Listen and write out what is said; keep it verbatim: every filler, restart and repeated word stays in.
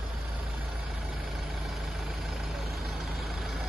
(no speech)